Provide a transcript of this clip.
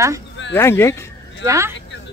Denk ik. Ja?